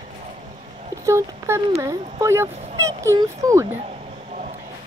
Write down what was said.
You don't pay me for your freaking food.